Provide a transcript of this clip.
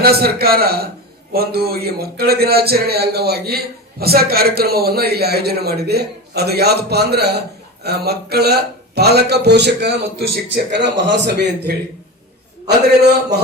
ಸರ್ಕಾರ ಒಂದು ಈ ಮಕ್ಕಳ ದಿನಾಚರಣೆ ಅಂಗವಾಗಿ ಹೊಸ ಕಾರ್ಯಕ್ರಮವನ್ನ ಇಲ್ಲಿ ಆಯೋಜನೆ ಮಾಡಿದೆ. ಅದು ಯಾವ್ದಪ್ಪ ಅಂದ್ರ ಮಕ್ಕಳ ಪಾಲಕ ಪೋಷಕ ಮತ್ತು ಶಿಕ್ಷಕರ ಮಹಾಸಭೆ ಅಂತ ಹೇಳಿ. ಅಂದ್ರೇನು?